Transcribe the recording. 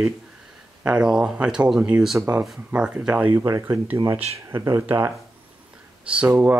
At all. I told him he was above market value, but I couldn't do much about that. So.